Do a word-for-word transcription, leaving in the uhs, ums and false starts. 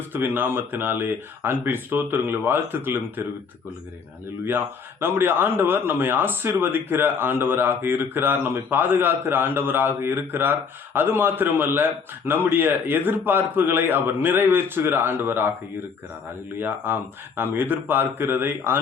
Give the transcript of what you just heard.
கிறிஸ்துவின் நாமத்தினாலே அன்பின் ஸ்தோத்திரங்களை வாழ்த்துக்களும் தெரிவித்துக் கொள்கிறேன். அல்லேலூயா. நம்முடைய ஆண்டவர் நம்மை ஆசீர்வதிக்கிற ஆண்டவராக இருக்கிறார், நம்மை பாதுகாக்கிற ஆண்டவராக இருக்கிறார். அது மாத்திரமல்ல, நம்முடைய எதிர்பார்ப்புகளை அவர் நிறைவேற்றுகிற ஆண்டவராக இருக்கிறார். அல்லேலூயா. ஆம், நாம் எதிர்பார்க்கிறதை.